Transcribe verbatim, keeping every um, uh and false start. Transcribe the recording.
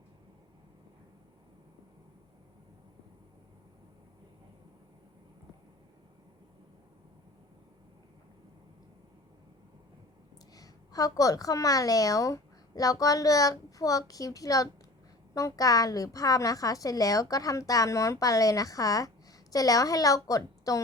พอกดเข้ามาแล้ว เราก็เลือกพวกคลิปที่เรา ต้องการหรือภาพนะคะ เสร็จแล้วก็ทำตามน้องปันเลยนะคะ เสร็จแล้วให้เรากดตรง